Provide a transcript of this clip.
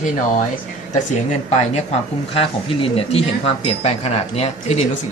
ใช่น้อย แต่เสียเงินไปเนี่ยความคุ้มค่าของพี่ลินเนี่ยที่เห็นความเปลี่ยนแปลงขนาดเนี้ยพี่ลินรู้สึก